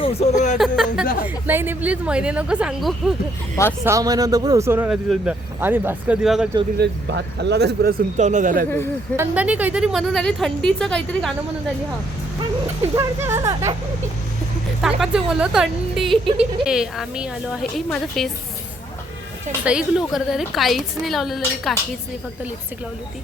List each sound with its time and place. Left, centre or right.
0.0 s speech: left
0.6 s a woman's voice: centre
3.5 s speech: centre
3.8 s a man's voice: centre
6.7 s speech: right
9.1 s a woman's voice: centre
12.9 s a man's voice: centre
14.8 s a woman's voice: centre
19.5 s a woman's voice: centre